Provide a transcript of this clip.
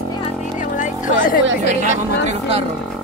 De verdad, vamos a traer los carros.